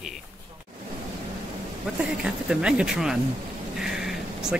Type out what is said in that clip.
What the heck happened to Megatron? It's like